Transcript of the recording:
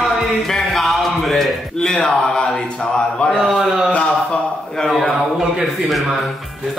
Gavi. Venga, hombre. Le he dado a Gavi, chaval. Vaya. No, no. Tafa. Mira, Walker Zimmerman.